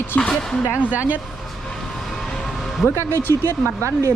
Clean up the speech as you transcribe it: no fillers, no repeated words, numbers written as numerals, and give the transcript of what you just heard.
Chi tiết đáng giá nhất với các cái chi tiết mặt ván liền.